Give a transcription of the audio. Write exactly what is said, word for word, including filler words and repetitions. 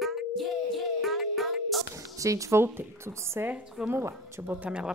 Gente, voltei. Tudo certo? Vamos lá. Deixa eu botar minha